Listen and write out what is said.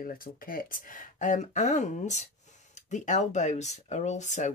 Little kit. And the elbows are also